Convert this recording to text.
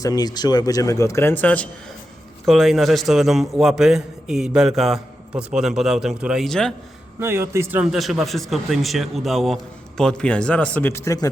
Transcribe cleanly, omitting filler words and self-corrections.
Mniej skrzyło, jak będziemy go odkręcać. Kolejna rzecz to będą łapy i belka pod spodem, pod autem, która idzie. No i od tej strony też chyba wszystko tutaj mi się udało poodpinać. Zaraz sobie pstryknę.